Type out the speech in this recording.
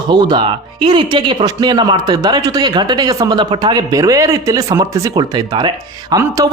ಹೌದಾ? ಈ ರೀತಿಯಾಗಿ ಪ್ರಶ್ನೆಯನ್ನ ಮಾಡ್ತಾ ಇದ್ದಾರೆ. ಜೊತೆಗೆ ಘಟನೆಗೆ ಸಂಬಂಧಪಟ್ಟ ಹಾಗೆ ಬೇರೆ ಬೇರೆ ರೀತಿಯಲ್ಲಿ ಸಮರ್ಥಿಸಿಕೊಳ್ತಾ ಇದ್ದಾರೆ. ಅಂಥವ.